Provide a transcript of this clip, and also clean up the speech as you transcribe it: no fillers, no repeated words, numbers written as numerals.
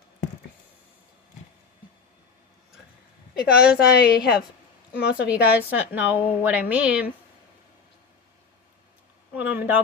Because I have, most of you guys know what I mean when I'm